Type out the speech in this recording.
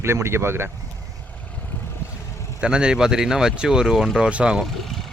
முடிக்க பார்க்குறேன். தென்னஞ்செடி பார்த்துட்டிங்கன்னா வச்சு ஒரு 1.5 வருஷம் ஆகும்.